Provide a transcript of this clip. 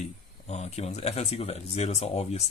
के भन्छ, एफएलसीको भ्यालु जेरो छ अभियसली।